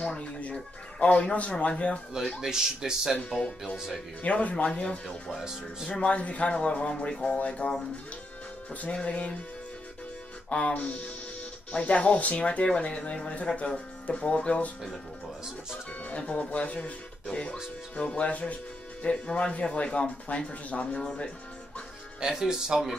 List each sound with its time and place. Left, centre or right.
0.0 s speech: left
2.4 s speech: centre
4.2 s speech: left
5.9 s speech: left
9.0 s speech: left
10.7 s speech: left
15.9 s speech: left
17.3 s speech: left
22.2 s speech: centre